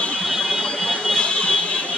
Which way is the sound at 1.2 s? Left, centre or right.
Left.